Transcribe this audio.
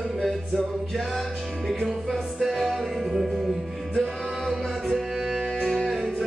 Mette en cage et qu'on fasse taire les bruits dans ma tête.